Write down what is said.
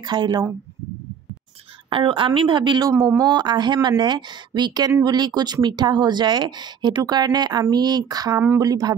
খাই লওঁ। আৰু আমি ভাবিলোঁ ম'ম' আহে মানে উইকেণ্ড বুলি कुछ मीठा हो जाए, সেইটো কাৰণে আমি খাম বুলি ভাবি।